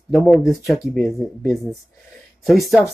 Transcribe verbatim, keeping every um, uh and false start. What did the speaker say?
No more of this Chucky business. So he stuffs.